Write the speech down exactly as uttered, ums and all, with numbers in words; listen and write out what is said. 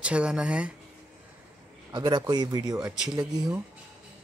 अच्छा गाना है। अगर आपको ये वीडियो अच्छी लगी हो।